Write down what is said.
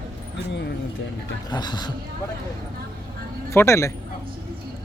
Photo അല്ലേ?